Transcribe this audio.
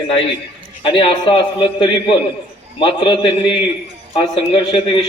नाही. आणि असं असलं तरी पण मात्र त्यांनी हा संघर्ष त्यांनी.